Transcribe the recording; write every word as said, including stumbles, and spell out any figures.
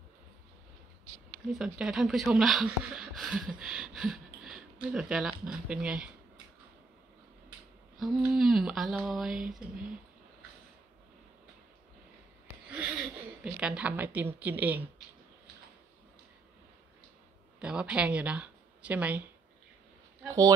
ไม่สนใจท่านผู้ชมแล้ว ไม่สนใจละนะเป็นไง อืม อร่อยใช่ไหม เป็นการทำไอติมกินเอง แต่ว่าแพงอยู่นะ ใช่ไหม โคน